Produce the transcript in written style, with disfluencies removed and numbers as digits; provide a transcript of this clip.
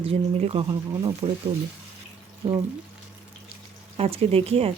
দুজনে মিলে কখনো কখনো ওপরে তোলে। তো আজকে দেখি।